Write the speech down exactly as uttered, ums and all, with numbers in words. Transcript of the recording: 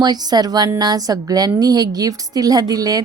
Much सर्वांना, सगळ्यांनी हे गिफ्ट्स तिला दिले.